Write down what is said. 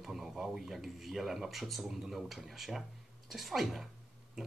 Opanował i jak wiele ma przed sobą do nauczenia się. To jest fajne. No.